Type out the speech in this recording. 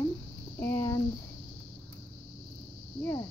And yeah.